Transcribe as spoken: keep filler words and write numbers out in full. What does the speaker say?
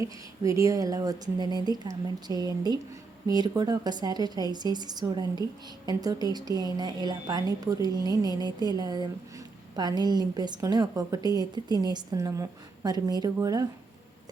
Video ఎలా వచ్చిందనేది comment చేయండి. మీరు కూడా ఒకసారి ట్రై చేసి చూడండి. ఎంతో టేస్టీ అయిన ఇలా పానీపూరీలని నేనైతే ఇలా పానీలు నింపేసుకుని ఒక్కొక్కటి అయితే తినేస్తున్నాము. మరి మీరు కూడా.